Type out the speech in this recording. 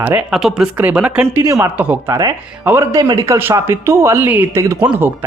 ಅಥವಾ ಪ್ರಿಸ್ಕ್ರೈಬನ್ನು ಕಂಟಿನ್ಯೂ ಮಾಡ್ತಾ ಹೋಗ್ತಾರೆ. ಅವರದ್ದೇ ಮೆಡಿಕಲ್ ಶಾಪ್ ಇತ್ತು, ಅಲ್ಲಿ ತೆಗೆದುಕೊಂಡು ಹೋಗ್ತಾ.